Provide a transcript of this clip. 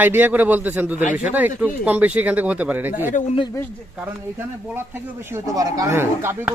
Idea করে বলতেছেন দুধের বিষয়টা, একটু কম বেশি এখান থেকে হতে পারে নাকি? এটা 19-20, কারণ এখানে বলার থেকেও বেশি হতে পারে, কারণ গাভী।